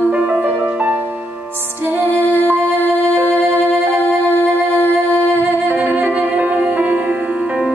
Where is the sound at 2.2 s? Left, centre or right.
Left.